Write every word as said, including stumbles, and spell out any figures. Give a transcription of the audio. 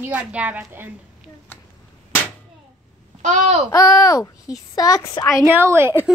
You got a dab at the end. Oh! Oh, he sucks. I know it.